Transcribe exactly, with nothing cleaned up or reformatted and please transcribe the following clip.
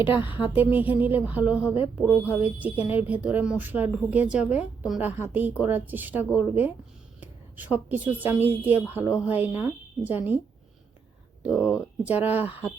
এটা হাতে মেখে নিলে ভালো হবে, পুরোভাবে চিকেনের ভেতরে মশলা ঢুকে যাবে। তোমরা হাতেই করার চেষ্টা করবে, সব কিছু চামিচ দিয়ে ভালো হয় না জানি। তো যারা হাতে।